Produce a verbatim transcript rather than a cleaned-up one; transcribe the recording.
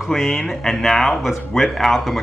Clean, and now let's whip out the